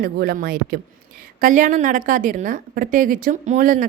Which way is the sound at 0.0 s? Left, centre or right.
Right.